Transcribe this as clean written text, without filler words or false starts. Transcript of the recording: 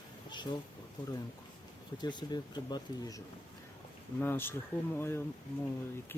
Йшов по ринку. Хотів собі придбати їжу. На шляху моєму, який